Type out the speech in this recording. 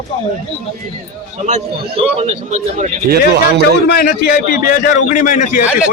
2014માં નથી આપી, 2019માં નથી આપી.